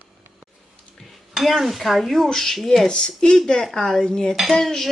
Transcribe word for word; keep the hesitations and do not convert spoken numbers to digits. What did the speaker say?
Pianka już jest idealnie tęży.